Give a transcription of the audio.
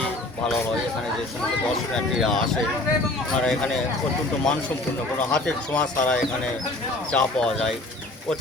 ভালো হয়। এখানে যে সমস্ত দর্শনার্থীরা আসে, ওনারা এখানে অত্যন্ত মানসম্পন্ন, কোনো হাতের ছোঁয়া ছাড়া এখানে চা পাওয়া যায়।